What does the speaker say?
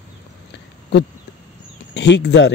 Ku hîk darê.